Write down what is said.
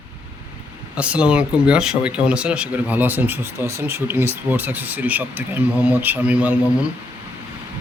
আসসালামু আলাইকুম ভিউয়ার্স, সবাই কেমন আছেন? আশা করি ভালো আছেন, সুস্থ আছেন। Shooting sports accessory shop থেকে আমি মোহাম্মদ শামীম আল মামুন।